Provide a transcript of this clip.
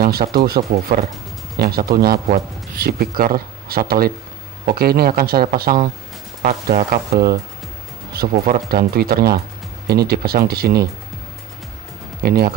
Yang satu subwoofer, yang satunya buat speaker satelit. Oke, ini akan saya pasang pada kabel subwoofer dan tweeternya. Ini dipasang di sini. Ini akan